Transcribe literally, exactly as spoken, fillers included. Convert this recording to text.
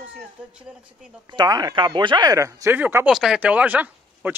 Tá, acabou, já era. Você viu? Acabou os carretel lá já?